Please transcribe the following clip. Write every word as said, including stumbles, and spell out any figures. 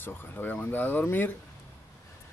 Hojas. La voy a mandar a dormir.